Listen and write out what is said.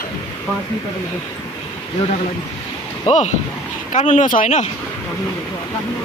5 एउटाको लागि। हो, काठमाडौँमा छ होइन?